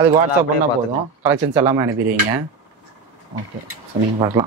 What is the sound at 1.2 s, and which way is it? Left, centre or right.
Speech, centre.